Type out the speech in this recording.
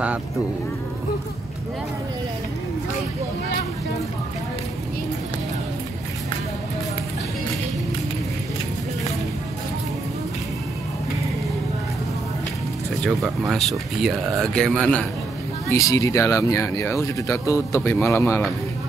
Satu. Saya coba masuk bagaimana isi di dalamnya. Ya, oh, sudah tutup ya malam-malam.